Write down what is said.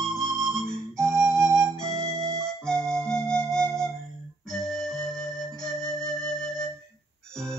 (no speech)